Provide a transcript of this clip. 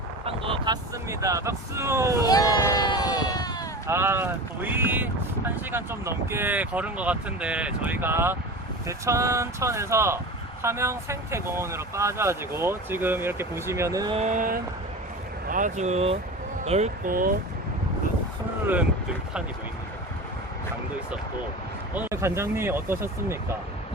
한 것 같습니다. 박수! 아, 거의 1시간 좀 넘게 걸은 것 같은데 저희가 대천천에서 화명 생태공원으로 빠져가지고 지금 이렇게 보시면은 아주 넓고 푸른 들판이 보입니다. 강도 있었고 오늘 관장님 어떠셨습니까?